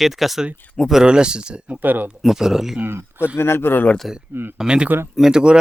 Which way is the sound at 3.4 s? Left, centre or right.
Left.